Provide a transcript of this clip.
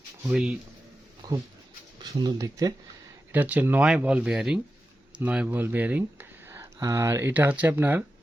Wheel খুব সুন্দর দেখতে। এটা হচ্ছে 9 বল বেয়ারিং, 9 বল বেয়ারিং। আর এটা হচ্ছে আপনার